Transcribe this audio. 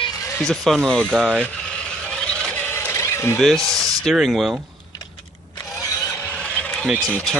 He's a fun little guy. And this steering wheel makes him turn.